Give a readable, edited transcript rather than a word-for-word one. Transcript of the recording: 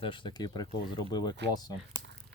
Теж такий прикол зробили класом.